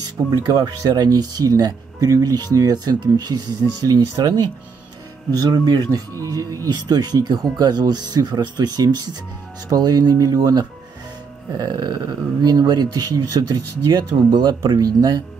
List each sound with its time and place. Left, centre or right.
0.3 s speech: right
5.3 s speech: right
14.8 s speech: right